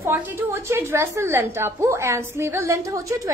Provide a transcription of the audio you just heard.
42 হচ্ছে ড্রেসের লেন্থ আপু, এন্ড স্লিভের লেন্থ হচ্ছে।